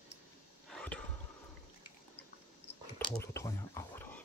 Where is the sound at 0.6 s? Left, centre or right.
Centre.